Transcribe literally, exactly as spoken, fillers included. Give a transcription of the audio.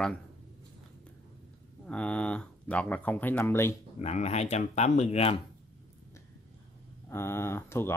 À, đọt là không phẩy năm ly, nặng là hai trăm tám mươi gam, à, thu gọn.